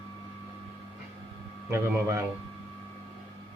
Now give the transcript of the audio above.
แล้วก็มาวาง